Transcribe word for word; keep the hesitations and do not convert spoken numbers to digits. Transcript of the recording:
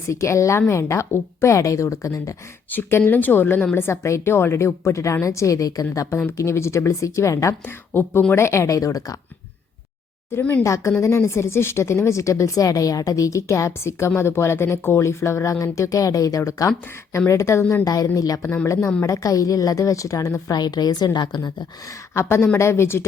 എല്ലാം വേണ്ട ഉപ്പ് ആഡ് ചെയ്ത് കൊടുക്കുന്നുണ്ട്. ചിക്കനിലും ചോറിലും നമ്മൾ സെപ്പറേറ്റ് ഓൾറെഡി ഉപ്പിട്ടിട്ടാണ് ചെയ്തേക്കുന്നത്. അപ്പോൾ നമുക്കിനി വെജിറ്റബിൾസിക്ക് വേണ്ട ഉപ്പും കൂടെ ആഡ് ചെയ്ത് കൊടുക്കാം. ഇതിലും ഉണ്ടാക്കുന്നതിനനുസരിച്ച് ഇഷ്ടത്തിന് വെജിറ്റബിൾസ് ആഡ് ചെയ്യാം കേട്ടോ. അതിലേക്ക് ക്യാപ്സിക്കം, അതുപോലെ തന്നെ കോളിഫ്ലവർ, അങ്ങനത്തെയൊക്കെ ആഡ് ചെയ്ത് കൊടുക്കാം. നമ്മുടെ അടുത്ത് അതൊന്നും ഉണ്ടായിരുന്നില്ല. അപ്പോൾ നമ്മൾ നമ്മുടെ കയ്യിലുള്ളത് വെച്ചിട്ടാണ് ഇന്ന് ഫ്രൈഡ് റൈസ് ഉണ്ടാക്കുന്നത്. അപ്പം നമ്മുടെ വെജിറ്റബിൾ.